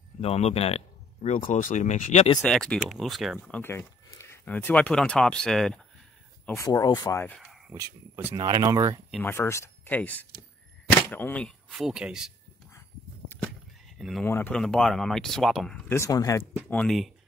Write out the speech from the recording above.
Though I'm looking at it real closely to make sure. Yep, it's the XBeetle. Little scarab. Okay. Now the two I put on top said 0405, which was not a number in my first case. The only full case. And then the one I put on the bottom, I might swap them. This one had on the